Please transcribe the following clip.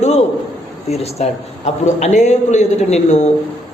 తీరుస్తాడు. అప్పుడు అనేకుల ఎదుట నిన్ను.